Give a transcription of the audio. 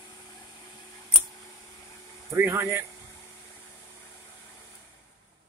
300.